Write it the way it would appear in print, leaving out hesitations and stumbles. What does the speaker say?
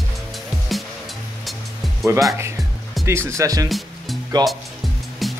We're back. Decent session. Got